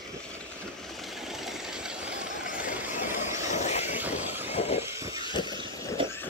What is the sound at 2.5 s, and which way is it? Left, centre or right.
Vehicle, left.